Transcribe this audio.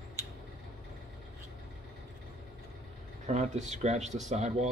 Try not to scratch the sidewall.